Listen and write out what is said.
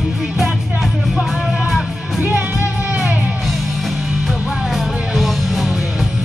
We got that for love, yeah. But what I really want to know is.